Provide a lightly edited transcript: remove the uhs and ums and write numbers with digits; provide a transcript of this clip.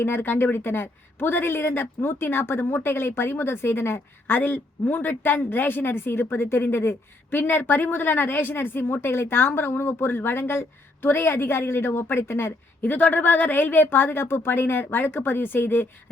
கண்டுபிடித்தனர். புதரில் இருந்த 140 மூட்டைகளை பறிமுதல் செய்தனர். அதில் 3 டன் ரேஷன் அரிசி இருப்பது தெரிந்தது. பின்னர் பறிமுதலான ரேஷன் அரிசி மூட்டைகளை தாம்பரம் உணவுப் பொருள் வழங்கல் துறை அதிகாரிகளிடம் ஒப்படைத்தனர். இது தொடர்பாக ரயில்வே பாதுகாப்பு படையினர் வழக்கு பதிவு செய்து.